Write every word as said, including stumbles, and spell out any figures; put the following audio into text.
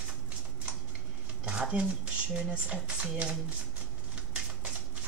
da denn Schönes erzählen?